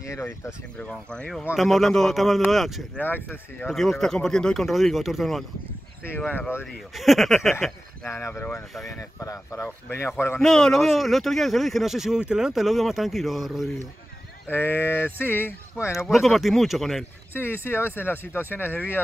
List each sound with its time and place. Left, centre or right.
0.0 s speech: left
0.7 s speech: centre
1.6 s speech: centre
3.0 s speech: left
3.7 s speech: centre
4.6 s speech: centre
7.0 s speech: centre
8.1 s a man's voice: left
9.2 s speech: left
9.9 s a man's voice: left
10.4 s speech: centre
14.5 s speech: left
16.1 s speech: centre
17.3 s speech: left